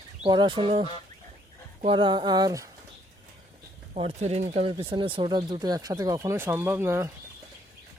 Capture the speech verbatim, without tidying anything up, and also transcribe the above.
পড়াশুনো করা আর অর্থের ইনকামের পিছনে ছোটা দুটো একসাথে কখনো সম্ভব না।